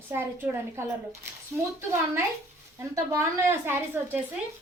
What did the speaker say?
శారీ చూడండి, కలర్లు స్మూత్గా ఉన్నాయి, ఎంత బాగున్నాయో శారీస్ వచ్చేసి.